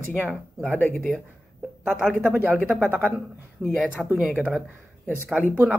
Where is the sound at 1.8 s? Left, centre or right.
Centre.